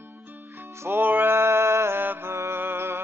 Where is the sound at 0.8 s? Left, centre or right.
Right.